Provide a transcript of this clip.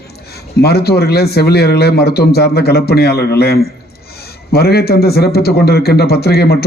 மருத்துவர்களே, செவிலியர்களே, மருத்துவம் சார்ந்த களப்பணியாளர்களே, வருகை தந்து சிறப்பித்துக் கொண்டிருக்கின்ற பத்திரிகை மற்றும்